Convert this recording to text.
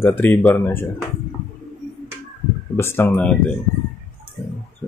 Nagka 3 bar na siya. Labas lang natin. So,